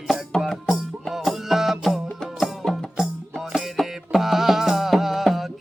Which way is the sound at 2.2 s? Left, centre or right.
Centre.